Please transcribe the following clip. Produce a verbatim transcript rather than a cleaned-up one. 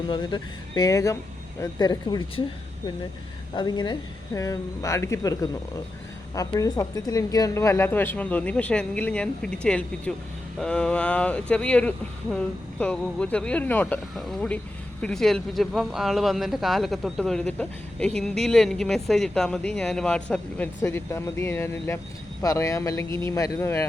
എന്ന് പറഞ്ഞിട്ട് വേഗം തിരക്ക് പിടിച്ച് പിന്നെ അതിങ്ങനെ അടുക്കി പെറുക്കുന്നു. അപ്പോൾ സത്യത്തിൽ എനിക്ക് കണ്ട് വല്ലാത്ത വിഷമം തോന്നി. പക്ഷേ എങ്കിലും ഞാൻ പിടിച്ചേൽപ്പിച്ചു. ചെറിയൊരു ചെറിയൊരു നോട്ട് കൂടി പിടിച്ചേൽപ്പിച്ചപ്പം ആൾ വന്നെന്റെ കാലൊക്കെ തൊട്ട് തൊഴുതിട്ട് ഹിന്ദിയിൽ എനിക്ക് മെസ്സേജ് ഇട്ടാൽ മതി, ഞാൻ വാട്സാപ്പിൽ മെസ്സേജ് ഇട്ടാൽ മതി, ഞാനെല്ലാം പറയാം, അല്ലെങ്കിൽ ഇനി മരുന്ന്.